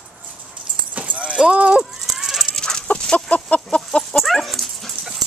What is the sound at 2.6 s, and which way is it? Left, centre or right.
Chicken, centre.